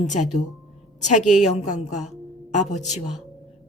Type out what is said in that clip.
자도 자기의 영광과 아버지와.